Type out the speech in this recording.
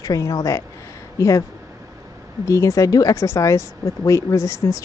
training and all that. You have vegans that do exercise with weight resistance.